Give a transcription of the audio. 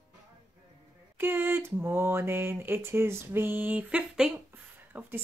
Good morning. It is the 15th of December.